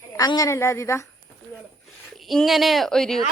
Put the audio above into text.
അങ്ങനല്ല, അതിതാ ഇങ്ങനെ ഒരു.